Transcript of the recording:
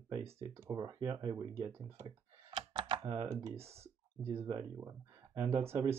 Paste it over here, I will get in fact this value one. And that's everything.